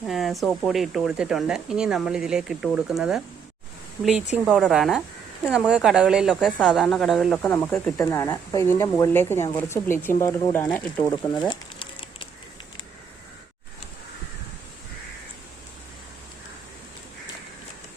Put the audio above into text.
Soap പൊടി ഇട്ട് കൊടുത്തിട്ടുണ്ട്. ഇനി നമ്മൾ ഇതിലേക്ക് ഇട്ട് കൊടുക്കുന്നത് ബ്ലീച്ചിങ് പൗഡറാണ്. ഇത് നമുക്ക് കടകളിലൊക്കെ, സാധാരണ കടകളിലൊക്കെ നമുക്ക് കിട്ടുന്നതാണ്. അപ്പോൾ ഇതിന്റെ മുകളിലേക്ക് ഞാൻ കുറച്ച് ബ്ലീച്ചിങ് പൗഡർ കൂടാണ് ഇട്ട് കൊടുക്കുന്നത്.